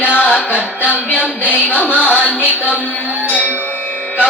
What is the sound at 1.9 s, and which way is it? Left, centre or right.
Music, right.